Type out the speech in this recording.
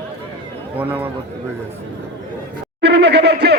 Phone আমার বক্তব্য গেছে। বলছে।